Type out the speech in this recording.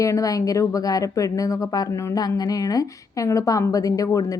ഭയങ്കര ഉപകാരപ്പെടുന്നതെന്നൊക്കെ പറഞ്ഞുകൊണ്ട് അങ്ങനെയാണ് ഞങ്ങളിപ്പോൾ 50-ന്റെ കൊടുന്നത്.